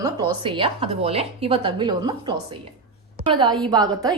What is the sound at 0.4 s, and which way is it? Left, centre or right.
A woman's voice, centre.